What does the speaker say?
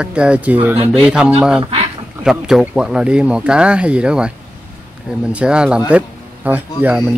Chiều mình đi thăm rập chuột hoặc là đi mò cá hay gì đó các bạn, thì mình sẽ làm tiếp thôi. Giờ mình.